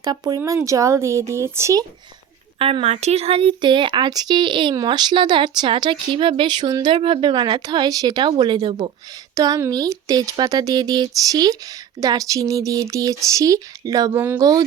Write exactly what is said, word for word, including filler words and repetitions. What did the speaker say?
Cup পরিমাণ জল দিয়ে দিয়েছি। আর মাটির হাঁড়িতে আজকে এই মশলাদার চাটা কিভাবে সুন্দরভাবে বানাতে হয় সেটাও বলে দেবো। তো আমি তেজপাতা দিয়ে দিয়েছি, দারচিনি দিয়ে দিয়েছি, লবঙ্গও।